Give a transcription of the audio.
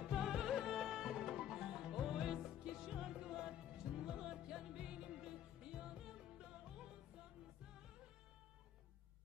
Ben. O eski şarkılar çınlarken beynimde, yanımda olsan sen.